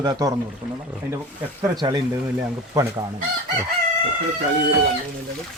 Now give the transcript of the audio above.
ഇതാ തുറന്നു കൊടുക്കുന്നത്. അതിന്റെ എത്ര ചളി ഉണ്ടെന്നില്ല ഞങ്ങൾക്ക് ഇപ്പാണ് കാണുന്നത്. എത്ര ചളി ഇതിൽ വന്നെന്നുള്ളത്.